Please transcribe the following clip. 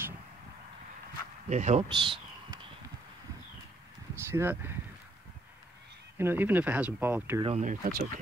It helps. See that? You know, even if it has a ball of dirt on there, that's okay.